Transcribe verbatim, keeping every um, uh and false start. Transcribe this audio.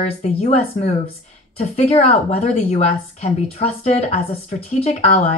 The U S moves to figure out whether the U S can be trusted as a strategic ally.